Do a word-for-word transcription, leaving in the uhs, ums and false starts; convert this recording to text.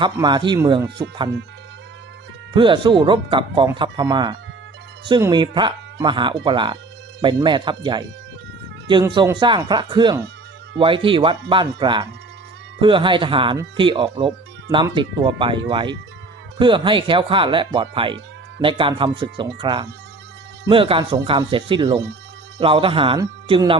ทัพมาที่เมืองสุพรรณ เพื่อสู้รบกับกองทัพพม่า ซึ่งมีพระมหาอุปราชเป็นแม่ทัพใหญ่ จึงทรงสร้างพระเครื่องไว้ที่วัดบ้านกลาง เพื่อให้ทหารที่ออกรบนำติดตัวไปไว้ เพื่อให้แคล้วคลาดและปลอดภัยในการทำศึกสงคราม เมื่อการสงครามเสร็จสิ้นลงเหล่าทหารจึงนำ